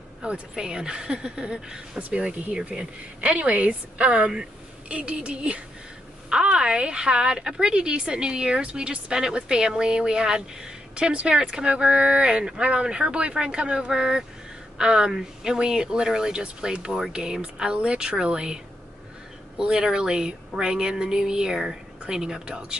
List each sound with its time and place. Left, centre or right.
0.2 s a woman's voice: centre
2.0 s a woman's voice: right